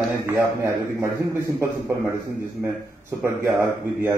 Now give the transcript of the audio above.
मैंने दिया अपनी आयुर्वेदिक मेडिसिन, बड़ी simple simple medicine, जिसमें सुप्रज्ञा अर्क भी दिया।